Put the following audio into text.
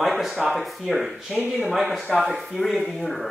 Microscopic theory, changing the microscopic theory of the universe.